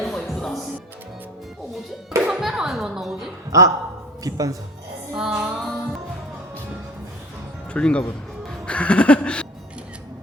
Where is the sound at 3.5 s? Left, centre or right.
Right.